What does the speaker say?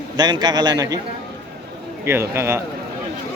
দেখেন কাকা লাই নাকি কি হলো কাকা?